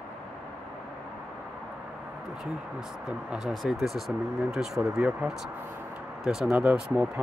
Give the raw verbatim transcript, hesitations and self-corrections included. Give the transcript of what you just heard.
Okay, this the, as I say, this is the main entrance for the rear part. There's another small part.